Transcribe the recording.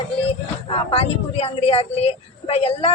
ಆಗಲಿ, ಪಾನಿಪುರಿ ಅಂಗಡಿ ಆಗಲಿ, ಎಲ್ಲ.